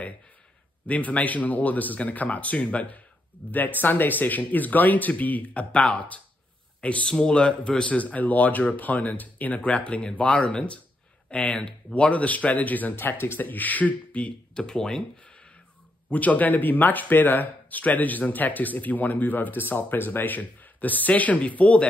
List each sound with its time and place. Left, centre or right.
0.8 s speech: left
7.9 s speech: left
12.9 s speech: left
13.4 s speech: left
14.5 s speech: centre
15.2 s a sound: centre
16.1 s speech: left